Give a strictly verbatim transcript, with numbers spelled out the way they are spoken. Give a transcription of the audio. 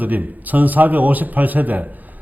드림 천사백오십팔 세대.